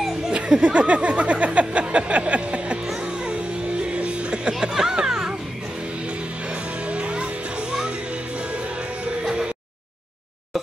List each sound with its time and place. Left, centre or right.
0.3 s speech: right
3.8 s music: right
6.9 s music: right
9.2 s music: centre